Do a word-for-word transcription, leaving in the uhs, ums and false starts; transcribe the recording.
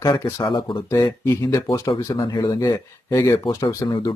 ಸರ್ಕಾರಕ್ಕೆ ಸಾಲ ಕೊಡುತ್ತೆ. ಈ ಹಿಂದೆ ಪೋಸ್ಟ್ ಆಫೀಸಲ್ಲಿ ನಾನು ಹೇಳ್ದಂಗೆ ಹೇಗೆ ಪೋಸ್ಟ್ ಆಫೀಸಲ್ಲಿ ನೀವು ದುಡ್ಡು.